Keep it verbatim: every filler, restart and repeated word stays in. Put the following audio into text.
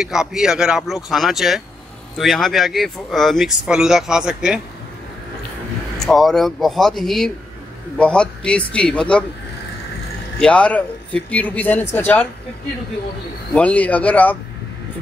काफ़ी अगर आप लोग खाना चाहे तो यहाँ पे आके मिक्स फलूदा खा सकते हैं और बहुत ही बहुत टेस्टी, मतलब यार फिफ्टी रुपीज़ है ना इसका charge, fifty rupee only only. अगर आप।